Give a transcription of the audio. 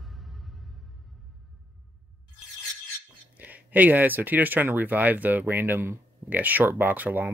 Hey guys, so Tito's trying to revive the random, I guess, short box or long